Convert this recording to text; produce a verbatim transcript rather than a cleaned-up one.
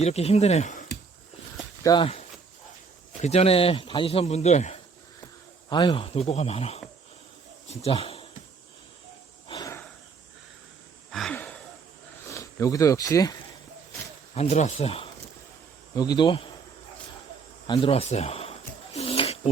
이렇게 힘드네요. 그러니까 그 전에 다니던 분들, 아유, 노고가 많아 진짜. 여기도 역시 안 들어왔어요. 여기도 안 들어왔어요.